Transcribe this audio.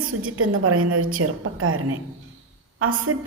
സുജിത്ത് എന്ന് പറയുന്ന ഒരു ചെറുപ്പക്കാരനെ.